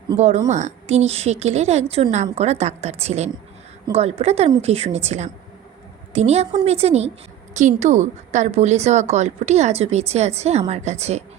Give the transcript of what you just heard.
বড়মা তিনি সেকেলের একজন নামকরা ডাক্তার ছিলেন। গল্পটা তার মুখেই শুনেছিলাম। তিনি এখন বেঁচে নেই, কিন্তু তার বলে যাওয়া গল্পটি আজও বেঁচে আছে আমার কাছে।